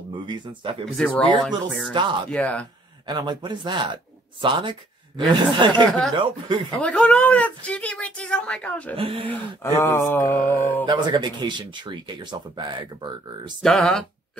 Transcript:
Movies and stuff. It was this weird little stop. Yeah. And I'm like, what is that? Sonic? Like, nope. I'm like, oh no, that's Judy Ritchie's. Oh my gosh. It was good. That was like a vacation treat. Get yourself a bag of burgers. Uh-huh.